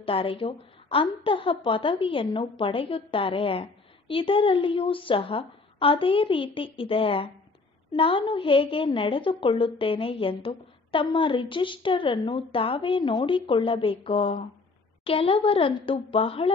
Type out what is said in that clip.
ಅಂತಹ ಪದವಿಯನ್ನು ಪಡೆಯುತ್ತಾರೆ. ಇದರಲ್ಲಿಯೂ ಸಹ ಅದೇ ರೀತಿ ಇದೆ. ನಾನು ಹೇಗೆ ನಡೆದುಕೊಳ್ಳುತ್ತೇನೆ ಎಂದು ತಮ್ಮ ರಿಜಿಸ್ಟರನ್ನು ತಾವೇ ನೋಡಿಕೊಳ್ಳಬೇಕು. ಕೆಲವರಂತೂ ಬಹಳ.